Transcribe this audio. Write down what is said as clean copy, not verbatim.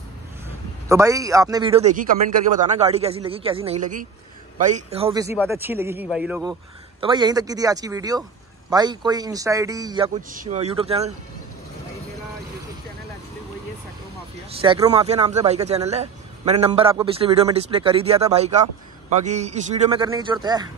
तो भाई आपने वीडियो देखी, कमेंट करके बताना गाड़ी कैसी लगी कैसी नहीं लगी। भाई ऑब्वियसली बात अच्छी लगी कि भाई लोगों। तो भाई यहीं तक की थी आज की वीडियो। भाई कोई इंस्टा आईडी या कुछ यूट्यूब चैनल? भाई मेरा YouTube channel actually वही है, सैक्रो माफिया। सैक्रो माफिया नाम से भाई का चैनल है। मैंने नंबर आपको पिछले वीडियो में डिस्प्ले कर ही दिया था भाई का, बाकी इस वीडियो में करने की जरूरत है।